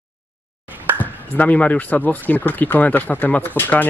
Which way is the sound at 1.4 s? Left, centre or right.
Centre.